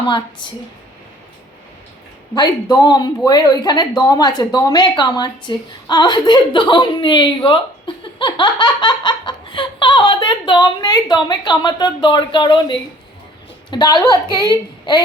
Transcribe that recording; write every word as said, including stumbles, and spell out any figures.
কামাচ্ছে ভাই, দম বইয়ের ওইখানে দম আছে, দমে কামাচ্ছে। আমাদের দম নেই গো, আমাদের দম নেই, দমে কামাতার দরকারও নেই। ডাল ভাতকেই এই।